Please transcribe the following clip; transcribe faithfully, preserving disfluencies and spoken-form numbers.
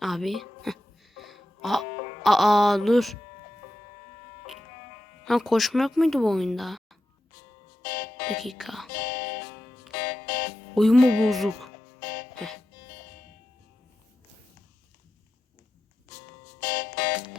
Abi. Heh. Aa, aa dur. Ha, koşma yok muydu bu oyunda? Dakika. Oyun mu bozuk? Heh.